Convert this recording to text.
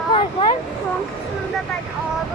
Son kısmında ben.